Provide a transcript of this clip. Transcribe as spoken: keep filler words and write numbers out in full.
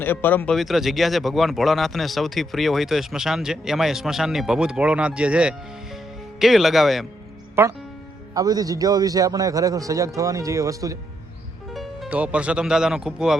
એ પરમ પવિત્ર જગ્યા છે. ભગવાન ભોળાનાથને સૌથી પ્રિય હોય તો એ સ્મશાન છે. એમાં એ સ્મશાનની ભભૂત ભોળોનાથ જે છે કેવી લગાવે એમ. પણ આ બધી જગ્યાઓ વિશે આપણે ખરેખર સજાગ થવાની જે વસ્તુ છે. તો પરસોત્તમ દાદાનો ખૂબ ખૂબ.